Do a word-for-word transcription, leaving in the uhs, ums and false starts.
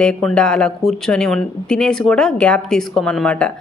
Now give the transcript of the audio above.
లేకుండా అలా కూర్చొని తినేసి కూడా గ్యాప్ తీసుకోమన్నమాట.